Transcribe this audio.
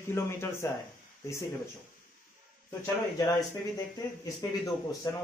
Kilometre से आए, तो इसीलिए बच्चों तो चलो जरा इस पे भी देखते हैं, इस पे भी दो क्वेश्चन।